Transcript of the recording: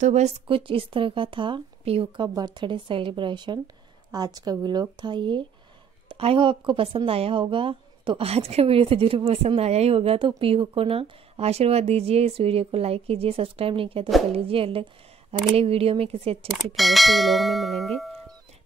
तो बस कुछ इस तरह का था पीहू का बर्थडे सेलिब्रेशन। आज का व्लॉग था ये। I hope आपको पसंद आया होगा। तो आज का वीडियो तो जरूर पसंद आया ही होगा। तो पीहू को ना आशीर्वाद दीजिए, इस वीडियो को लाइक कीजिए, सब्सक्राइब नहीं किया तो कर लीजिए। अगले वीडियो में किसी अच्छे से प्यारे से व्लॉग में मिलेंगे।